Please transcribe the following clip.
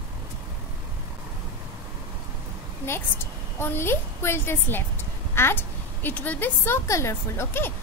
Next, only quilt is left and it will be so colorful, okay?